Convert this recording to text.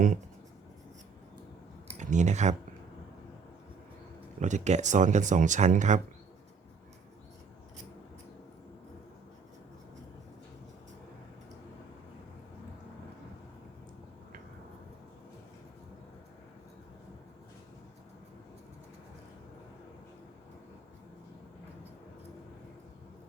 แบบนี้นะครับ เราจะแกะซ้อนกัน2ชั้นครับ